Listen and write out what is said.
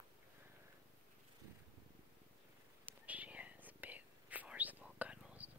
She has big, forceful cuddles.